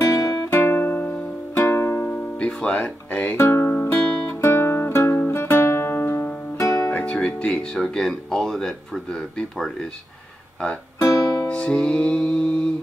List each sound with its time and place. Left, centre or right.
0.0 s music: left
0.6 s music: left
1.5 s music: left; by 2.7 s centre
2.8 s speech: centre
3.3 s speech: left
3.7 s music: left
4.4 s music: left
6.6 s music: left
6.9 s music: left
7.2 s speech: centre
11.4 s speech: centre